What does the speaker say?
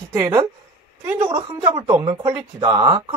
디테일은 개인적으로 흠잡을 데 없는 퀄리티다.